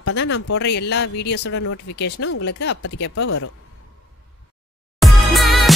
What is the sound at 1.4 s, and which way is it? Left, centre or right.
A woman's voice, left.